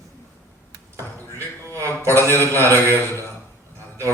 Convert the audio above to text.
പുള്ളി ഇപ്പോ പടം ചെയ്തിട്ടുള്ള ആരോഗ്യ ആദ്യത്തെ.